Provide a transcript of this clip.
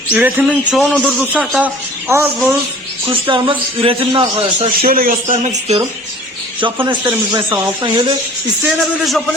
Üretimin çoğunu durdursak da az buz kuşlarımız üretimde arkadaşlar. Şöyle göstermek istiyorum. Japoneslerimiz mesela alttan geliyor. İsteyene böyle Japones.